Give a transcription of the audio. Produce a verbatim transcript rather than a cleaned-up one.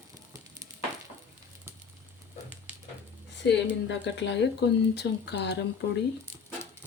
Same ఇందాకట్లాగే కొంచెం కారం పొడి.